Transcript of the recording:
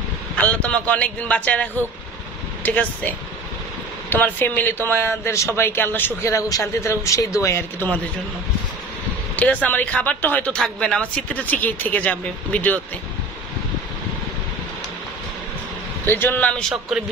আল্লাহ তোমাকে অনেকদিন বাঁচায় রাখুক, ঠিক আছে? তোমার ফ্যামিলি, তোমাদের সবাইকে আল্লাহ সুখে রাখুক, শান্তিতে রাখুক, সেই দোয়াই আর কি তোমাদের জন্য, ঠিক আছে? আমার এই খাবারটা হয়তো থাকবে না, আমার স্মৃতিটা ঠিকই থেকে যাবে ভিডিওতে। তো এই জন্য আমি শখ করে।